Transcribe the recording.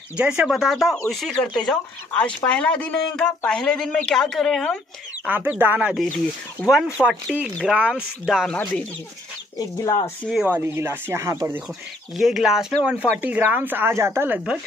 जैसे बताता उसी करते जाओ। आज पहला दिन है इनका, पहले दिन में क्या करें हम, यहाँ पे दाना दे दिए, 140 ग्राम्स दाना दे दिए। एक गिलास, ये वाली गिलास यहाँ पर देखो, ये गिलास में 140 ग्राम्स आ जाता लगभग।